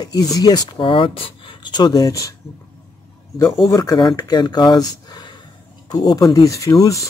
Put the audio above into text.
Easiest path so that the overcurrent can cause to open these fuse.